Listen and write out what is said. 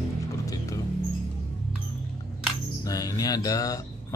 Seperti itu. Nah, ini ada.